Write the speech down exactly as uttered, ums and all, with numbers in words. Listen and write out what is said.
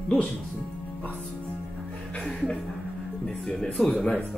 どうします？あ、そうですね。ですよね。そうじゃないですか。